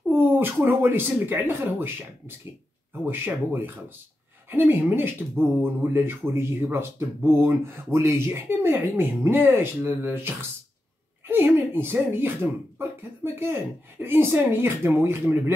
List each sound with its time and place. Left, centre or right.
0.1 s speech: right